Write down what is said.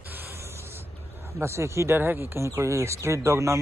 बस एक ही डर है कि कहीं कोई स्ट्रीट डॉग ना।